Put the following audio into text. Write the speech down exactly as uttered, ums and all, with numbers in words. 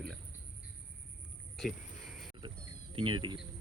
ഇല്ല. ഓക്കെ, ഇങ്ങനെ ഇരിക്കും.